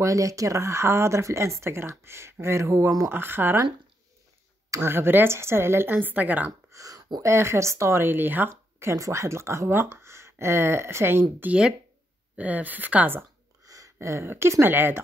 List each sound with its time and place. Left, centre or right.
0.0 s speech: right
4.8 s speech: right
6.7 s a sound: right
7.2 s speech: right
13.7 s speech: right